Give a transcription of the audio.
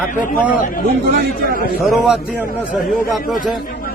આપે પણ શરૂઆતથી અમને સહયોગ આપ્યો છે.